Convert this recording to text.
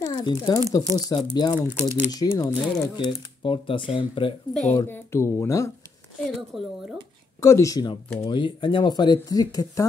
Intanto forse abbiamo un codicino nero che porta sempre fortuna. E lo coloro. Codicino a voi. Andiamo a fare trick.